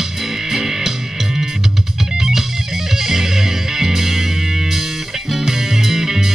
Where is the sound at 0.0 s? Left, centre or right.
Centre.